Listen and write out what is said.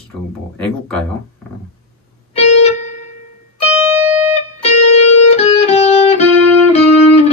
뭐 애국가요.